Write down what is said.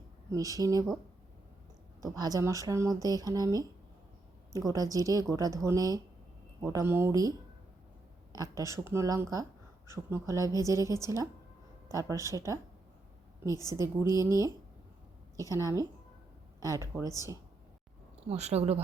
মিশিয়ে নেব। তো ভাজা মশলার মধ্যে এখানে আমি গোটা জিরে, গোটা ধনে, গোটা মৌরি, একটা শুকনো লঙ্কা শুকনো খোলায় ভেজে রেখেছিলাম। তারপর সেটা মিক্সিতে গুঁড়িয়ে নিয়ে এখানে আমি অ্যাড করেছি। মশলাগুলো।